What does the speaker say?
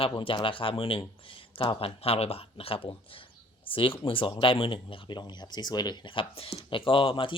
ครับผมจากราคามือหนึ่ง9,500 บาทนะครับผม ซื้อมือสองได้มือหนึ่งนะครับพี่น้องนี่ครับสวยๆเลยนะครับแล้วก็มาที่